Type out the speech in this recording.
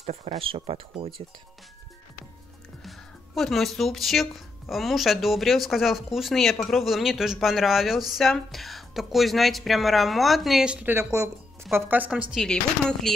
Хорошо подходит. Вот мой супчик. Муж одобрил, сказал вкусный. Я попробовала, мне тоже понравился. Такой, знаете, прям ароматный, что-то такое в кавказском стиле. И вот мой хлеб.